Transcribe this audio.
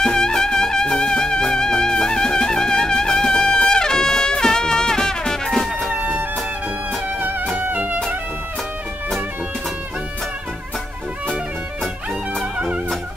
(no speech)